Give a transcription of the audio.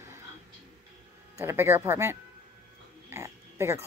Got a bigger apartment, bigger.